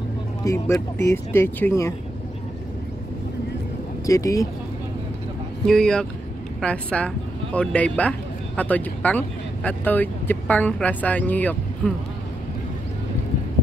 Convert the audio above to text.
Liberty Statue-nya. Jadi New York rasa Odaiba atau Jepang, atau Jepang rasa New York.